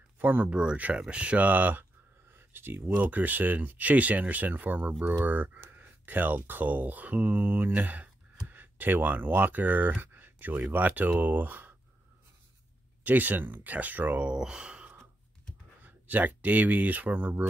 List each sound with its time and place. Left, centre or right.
0.2 s speech: right
0.5 s speech: centre; by 1.9 s right
2.3 s a sound: right
2.9 s speech: right
13.0 s speech: right
14.3 s speech: centre
15.8 s speech: right